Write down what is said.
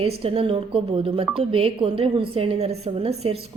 ಟೇಸ್ಟನ್ನು ನೋಡ್ಕೋಬೋದು ಮತ್ತು ಬೇಕು ಅಂದರೆ ಹುಣಸೆಹಣ್ಣಿನ ರಸವನ್ನು ಸೇರಿಸ್ಕೊ.